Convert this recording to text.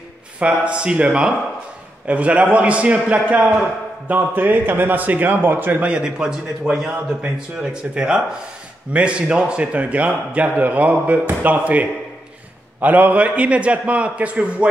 facilement. Vous allez avoir ici un placard d'entrée quand même assez grand. Bon, actuellement, il y a des produits nettoyants, de peinture, etc. Mais sinon, c'est un grand garde-robe d'entrée. Alors, immédiatement, qu'est-ce que vous voyez?